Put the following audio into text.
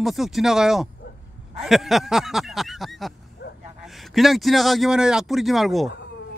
한번 쓱 지나가요. 그냥 지나가기만 해. 약 뿌리지 말고.